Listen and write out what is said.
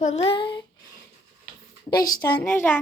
Kapalı 5 tane renk.